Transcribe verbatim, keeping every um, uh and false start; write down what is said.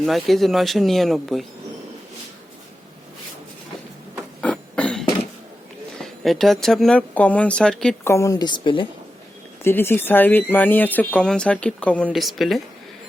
নয় কেজি নয়শো নিরানব্বই। এটা হচ্ছে আপনার common circuit common display. Three six five eight মানে হচ্ছে common circuit common display.